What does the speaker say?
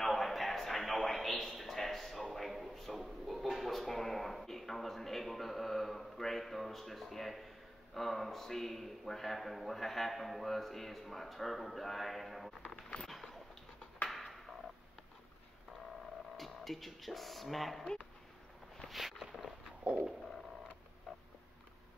I passed. I know I aced the test. So like, what's going on? I wasn't able to grade those just yet. See what happened. What had happened was is my turtle died. And did you just smack me? Oh.